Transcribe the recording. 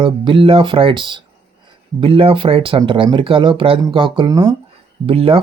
Bill of rights. Bill of rights అంటారు. అమెరికాలో ప్రాథమిక హక్కులను బిల్ ఆఫ్.